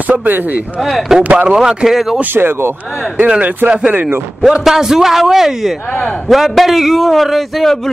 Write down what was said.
Biixi uu baarlamaankayaga u sheego inaannu ictiraaf helayno. War taasi waxa weeye waa berigii u horraysay oo.